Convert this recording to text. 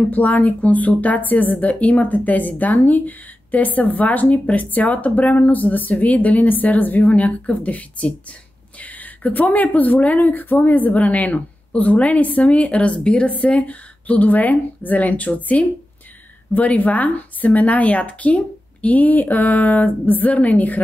План и консултация, за да имате тези данни. Те са важни през цялата бременност, за да се види дали не се развива някакъв дефицит. Какво ми е позволено и какво ми е забранено? Позволени са ми, разбира се, плодове, зеленчуци, варива, семена, ядки и зърнени храни.